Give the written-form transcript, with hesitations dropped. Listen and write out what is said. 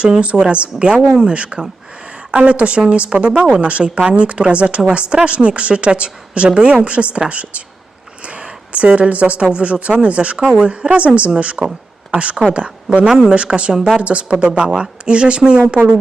Przyniósł raz białą myszkę, ale to się nie spodobało naszej pani, która zaczęła strasznie krzyczeć, żeby ją przestraszyć. Cyryl został wyrzucony ze szkoły razem z myszką. A szkoda, bo nam myszka się bardzo spodobała i żeśmy ją polubili.